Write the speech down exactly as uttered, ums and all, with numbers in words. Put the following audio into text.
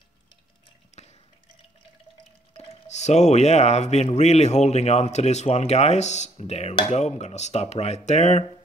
So yeah, I've been really holding on to this one, guys. There we go. I'm gonna stop right there.